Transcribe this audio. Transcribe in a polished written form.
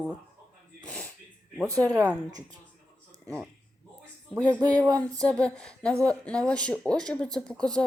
Бо це реально чуть. Ну. Бо якби я вам себе на ваші очі би це показав.